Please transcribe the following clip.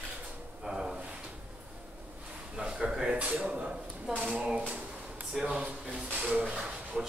На какая тема, да? Да. Ну, тема, в принципе, очень.